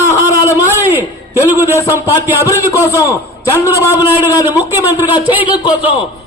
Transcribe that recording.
ఆహారాలు మాని తెలుగుదేశం పార్టీ అభివృద్ధి కోసం చంద్రబాబు నాయుడు గారిని ముఖ్యమంత్రిగా చేయడం కోసం.